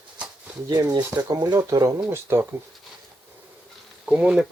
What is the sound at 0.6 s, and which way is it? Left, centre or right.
Speech, right.